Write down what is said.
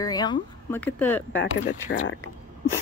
Look at the back of the truck.